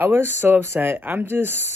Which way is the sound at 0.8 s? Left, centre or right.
Right.